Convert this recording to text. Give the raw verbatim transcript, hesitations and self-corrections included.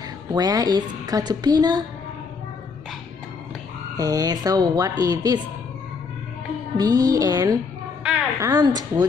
Where is caterpillar? Eh, so what is this? Bee and ant. Good.